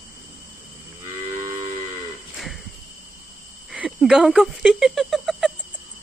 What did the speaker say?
गांव का फील।